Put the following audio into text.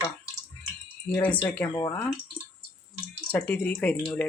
കേട്ടോ. ഗീ റൈസ് വെക്കാൻ പോകണം. ചട്ടി ഇത്തിരി കരിഞ്ഞൂലേ.